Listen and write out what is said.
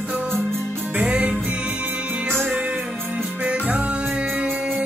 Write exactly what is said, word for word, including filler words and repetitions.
तो बेटी अर्श पे जाए।